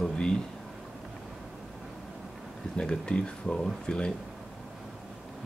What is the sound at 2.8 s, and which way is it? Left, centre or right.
Speech, centre.